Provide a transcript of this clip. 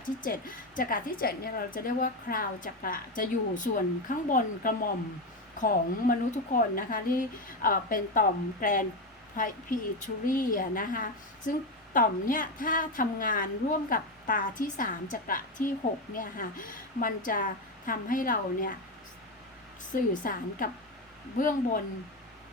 ที่ 7จักระที่7เนี่ยเราจะเรียกว่า crown จักระจะอยู่ส่วนข้างบนกระหม่อมของมนุษย์ทุกคนนะคะที่ เป็นต่อม gland pituitary นะคะซึ่งต่อมเนี่ยถ้าทำงานร่วมกับตาที่ 3จักระที่6เนี่ยค่ะมันจะทำให้เราเนี่ย สื่อสารกับเบื้องบน